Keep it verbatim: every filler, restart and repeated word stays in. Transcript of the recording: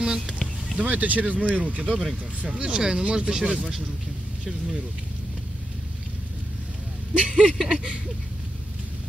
Давайте через мої руки, добренько? Все. Звичайно, можете через ваші руки. Через мої руки.